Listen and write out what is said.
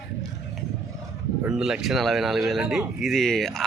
2,44,000 అండి. ఇది.